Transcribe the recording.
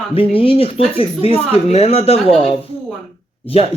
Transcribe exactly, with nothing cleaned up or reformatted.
Мені ніхто цих дисків не На надавав. телефон. Я,